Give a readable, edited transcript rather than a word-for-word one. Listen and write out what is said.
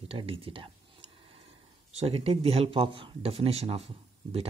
Theta d theta. So I can take the help of definition of beta.